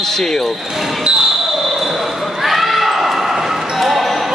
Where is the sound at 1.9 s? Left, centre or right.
Centre.